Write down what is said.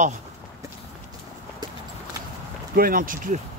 Going on to